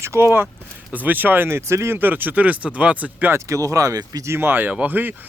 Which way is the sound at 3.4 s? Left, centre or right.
Right.